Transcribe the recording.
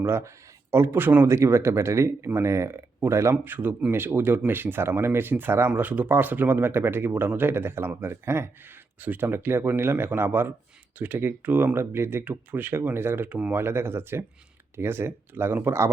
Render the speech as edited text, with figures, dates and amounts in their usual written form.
আমরা অল্প সময়ের মধ্যে কীভাবে একটা ব্যাটারি মানে উঠাইলাম শুধু উইদাউট মেশিন ছাড়া, মানে মেশিন ছাড়া আমরা শুধু পাওয়ার সাপ্লাইয়ের মাধ্যমে একটা ব্যাটারি উঠানো যায়, এটা দেখালাম আপনাদের। হ্যাঁ, সুইচটা আমরা ক্লিয়ার করে নিলাম। এখন আবার সুইচটাকে একটু আমরা ব্লেড দিয়ে একটু পরিষ্কার করে নিই, জায়গাটা একটু ময়লা দেখা যাচ্ছে, ঠিক আছে। লাগানোর পর আবার।